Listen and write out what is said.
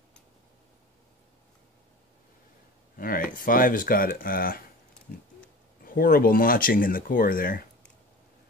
Alright, 5 has got horrible notching in the core there.